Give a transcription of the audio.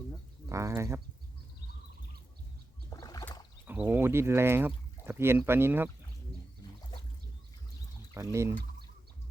ปลาอะไรครับ โอ้โหดิ้นแรงครับตะเพียนปลานิลครับ ปลานิล